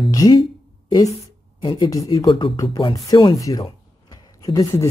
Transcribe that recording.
GS, and it is equal to 2.70. So this is the